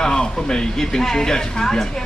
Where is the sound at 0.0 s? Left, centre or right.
Centre.